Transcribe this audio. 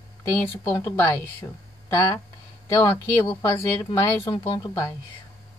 Tem esse ponto baixo, tá? Então, aqui eu vou fazer mais um ponto baixo.